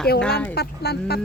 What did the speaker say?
เอวลั่นปัดลั่นปัด